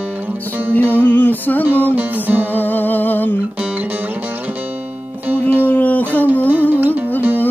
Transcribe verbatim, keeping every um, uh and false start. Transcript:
Suyun sen olsan kurur kalırım.